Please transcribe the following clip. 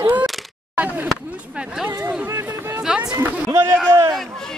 Bouge pas, don't move. Don't move. Numer 1!